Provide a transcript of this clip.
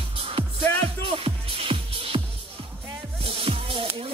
Certo?